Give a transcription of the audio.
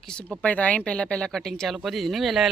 કિશુ પપ્પાએ તો આવીને પહેલાં પહેલાં કટિંગ ચાલુ કરી દીધું નહીં વહેલા.